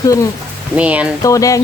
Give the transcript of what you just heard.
ขึ้น แม่น โตแดง